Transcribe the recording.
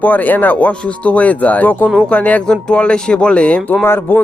পর এনা অসুস্থ হয়ে যায়। তখন ওখানে একজন টল এসে বলে, তোমার।